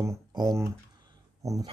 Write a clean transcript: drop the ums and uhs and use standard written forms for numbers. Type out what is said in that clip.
on the